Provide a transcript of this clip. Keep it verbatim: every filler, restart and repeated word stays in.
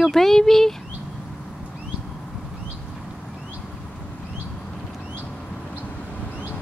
Your baby?